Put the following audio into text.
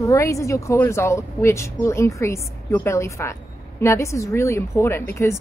Raises your cortisol, which will increase your belly fat. Now, this is really important because